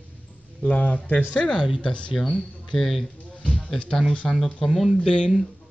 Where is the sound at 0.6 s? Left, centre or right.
Left.